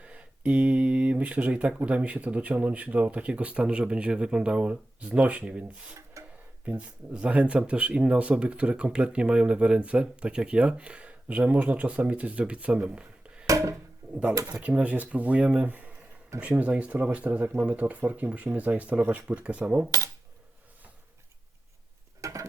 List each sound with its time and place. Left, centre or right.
0.0 s speech: centre
6.2 s a sound: right
6.7 s speech: centre
13.5 s a sound: right
14.5 s speech: centre
22.2 s tick-tock: right